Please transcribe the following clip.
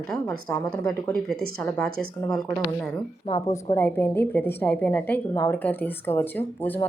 వాళ్ళ స్తోమతను బట్టి కూడా ఈ ప్రతిష్ఠ చాలా బాగా చేసుకున్న వాళ్ళు కూడా ఉన్నారు. మా పూజ కూడా అయిపోయింది, ప్రతిష్ఠ అయిపోయినట్టే. ఇప్పుడు మామిడికాయలు తీసుకోవచ్చు. పూజ.